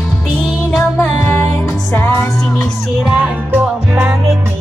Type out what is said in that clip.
Di naman sa sinisiraan ko ang pangit.